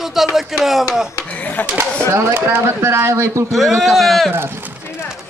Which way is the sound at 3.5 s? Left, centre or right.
Centre.